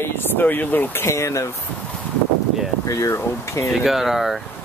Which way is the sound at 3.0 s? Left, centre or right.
Left.